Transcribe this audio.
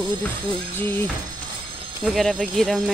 दूध, सब्जी वगैरह वगैरह।